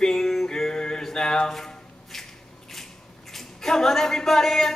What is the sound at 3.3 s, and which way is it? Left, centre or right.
Speech, centre.